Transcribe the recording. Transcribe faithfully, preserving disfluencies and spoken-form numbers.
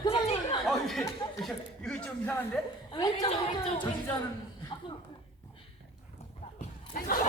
아, 이게, 이게, 이거 좀 이상한데? 왼쪽 왼쪽. 저지자는. 앞으로.